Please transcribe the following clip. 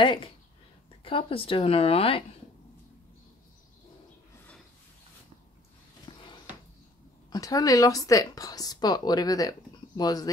The copper's doing alright. I totally lost that spot, whatever that was.